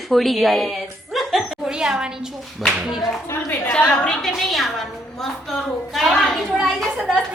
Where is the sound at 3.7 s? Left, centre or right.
Centre.